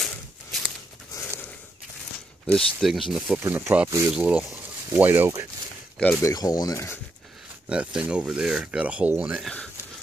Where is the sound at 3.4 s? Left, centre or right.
Right.